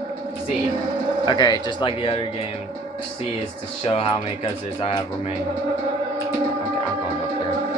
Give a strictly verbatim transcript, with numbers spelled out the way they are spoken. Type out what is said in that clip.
C. Okay, just like the other game, C is to show how many cutscenes I have remaining. Okay, I'm going up here.